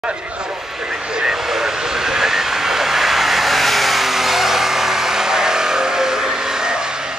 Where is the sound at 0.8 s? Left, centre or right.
Centre.